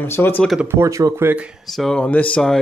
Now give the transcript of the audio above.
So let's look at the ports real quick. So on this side,